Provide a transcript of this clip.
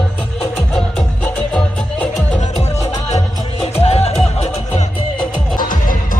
दरवर्षी.